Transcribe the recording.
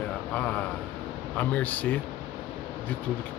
À mercê de tudo que